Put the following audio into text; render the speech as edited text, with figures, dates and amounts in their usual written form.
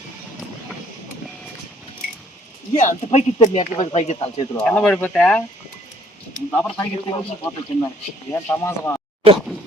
ఏ అంత పైకి ఇస్తారు, నీ అట్లా పైకి ఎత్తాలి చేతిలో. కింద పడిపోతే? లోపల పైకి ఎత్తే పోతాయి కింద. ఏం తమాషా.